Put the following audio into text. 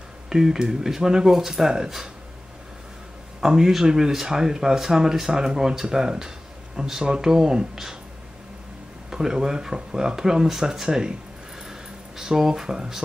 do is when I go to bed, I'm usually really tired by the time I decide I'm going to bed, and so I don't put it away properly. I put it on the settee, sofa, so.